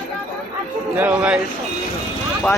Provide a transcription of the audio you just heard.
দেখো গাইস।